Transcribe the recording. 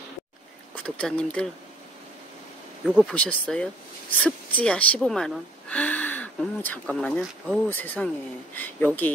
구독자님들 요거 보셨어요? 습지야 15만원. 어머 잠깐만요. 어우 세상에. 여기.